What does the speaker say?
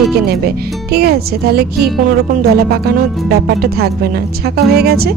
ছেঁকে নেবে, ঠিক আছে? তাহলে কি কোনো রকম দলা পাকানোর ব্যাপারটা থাকবে না। ছাঁকা হয়ে গেছে।